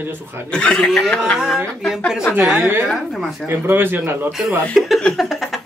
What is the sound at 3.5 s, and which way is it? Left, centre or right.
Speech, right.